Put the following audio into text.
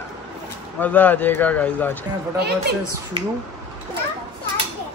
मज़ा आ जाएगा गाइस आज। फटाफट से शुरू।